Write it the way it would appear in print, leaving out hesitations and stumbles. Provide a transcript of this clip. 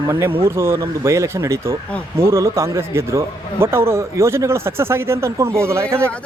ಮೊನ್ನೆ ಮೂರು ನಮ್ಮದು ಬೈ ಎಲೆಕ್ಷನ್ ನಡೀತು, ಮೂರಲ್ಲೂ ಕಾಂಗ್ರೆಸ್ ಗೆದ್ರು. ಬಟ್ ಅವರು ಯೋಜನೆಗಳು ಸಕ್ಸಸ್ ಆಗಿದೆ ಅಂತ ಅನ್ಕೊಳ್ಬೋದಲ್ಲ, ಯಾಕಂದ್ರೆ?